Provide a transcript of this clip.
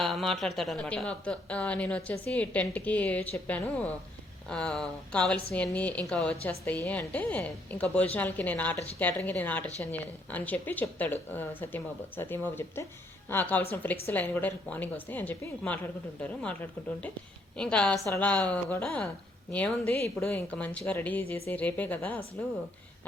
మాట్లాడతాడు అనమాట. సత్యంబాబుతో నేను వచ్చేసి టెంట్కి చెప్పాను, కావాల్సినవన్నీ ఇంకా వచ్చేస్తాయి అంటే ఇంకా భోజనాలకి నేను ఆర్డర్, క్యాటరింగ్కి నేను ఆర్డర్ ఇచ్చాను అని చెప్పి చెప్తాడు సత్యంబాబు. సత్యంబాబు చెప్తే కావాల్సిన ఫ్లెక్స్ లైన్ కూడా రేపు మార్నింగ్ వస్తాయి అని చెప్పి ఇంక మాట్లాడుకుంటుంటారు. మాట్లాడుకుంటుంటే ఇంకా సరళ కూడా ఏముంది ఇప్పుడు ఇంకా మంచిగా రెడీ చేసి రేపే కదా అసలు.